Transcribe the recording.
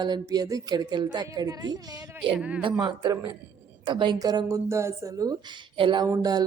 అనిపించదు. ఇక్కడికి వెళ్తే అక్కడికి. ఎండ మాత్రం ఎంత భయంకరంగా ఉందో అసలు, ఎలా ఉండాలో.